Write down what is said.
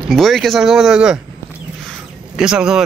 बोइ के साल खबर तपाईँको? के साल खबर?